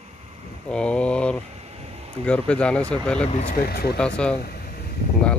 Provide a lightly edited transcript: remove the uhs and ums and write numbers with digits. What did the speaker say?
और घर पे जाने से पहले बीच में एक छोटा सा नाला।